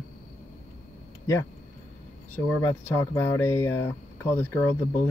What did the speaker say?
Yeah. So we're about to talk about call this girl the